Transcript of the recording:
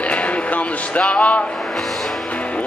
Then come the stars.